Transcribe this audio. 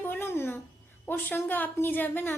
বলুন না, ওর সঙ্গে আপনি যাবেন।